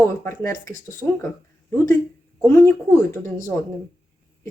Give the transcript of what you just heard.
В партнерських стосунках люди комунікують один з одним. І